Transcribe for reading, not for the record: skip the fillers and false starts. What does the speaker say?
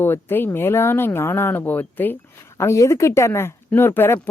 மேலான ஞானானுபவத்தை அவன் எதுக்கிட்டானே இன்னொரு பிறப்பு.